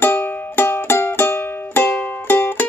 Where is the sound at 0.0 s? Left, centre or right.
Left.